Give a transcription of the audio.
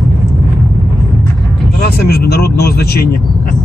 Трасса международного значения.